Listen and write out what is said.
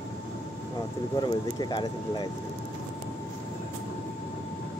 হ্যাঁ, তুমি গরম হয়ে দেখে কারে লাগাইছি।